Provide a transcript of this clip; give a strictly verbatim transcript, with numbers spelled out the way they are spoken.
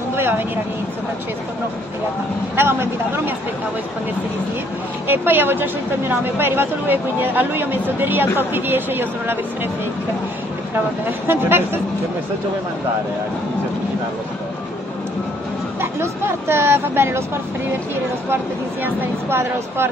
Non doveva venire all'inizio Francesco, no, in realtà l'avevamo invitato, non mi aspettavo rispondesse di sì e poi avevo già scelto il mio nome, poi è arrivato lui e quindi a lui ho messo The Real Toffee dieci e io sono la versione fake. Però vabbè. Che, mess- che messaggio vuoi mandare a chi si avvicina allo sport? Beh, lo sport fa bene, lo sport fa divertire, lo sport ti insegna a stare in squadra, lo sport.